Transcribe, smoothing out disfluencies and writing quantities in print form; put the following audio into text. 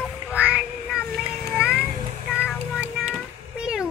Warna merah, warna biru.